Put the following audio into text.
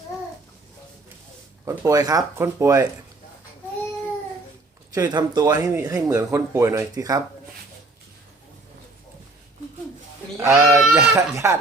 คนป่วยครับ คนป่วย ช่วยทำตัวให้เหมือนคนป่วยหน่อยสิครับ ญาติ